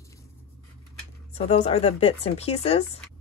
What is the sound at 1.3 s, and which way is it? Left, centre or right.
Speech, centre.